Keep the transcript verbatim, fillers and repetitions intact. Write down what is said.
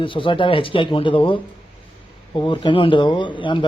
ಸೊಸೈಟಿಯಾಗ ಹೆಚ್ಚಿಗೆ ಹಾಕಿ ಹೊಂಟಿದವು, ಒಬ್ಬೊಬ್ರು ಕಮ್ಮಿ ಹೊಂಟಿದವು. ಏನು.